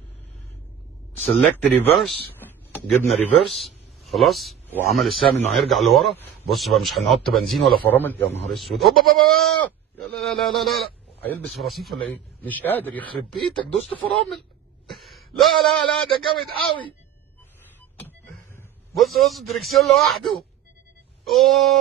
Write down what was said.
Select reverse، جبنا reverse خلاص، وعمل السهم انه هيرجع لورا. بص بقى، مش هنحط بنزين ولا فرامل. يا نهار أسود، اوبا بابا، لا لا لا لا لا لا، هيلبس في رصيف ولا إيه؟ مش قادر، يخرب بيتك، دوست فرامل. لا لا لا، ده جامد قوي. بص بص، الدركسيون لوحده. اوه.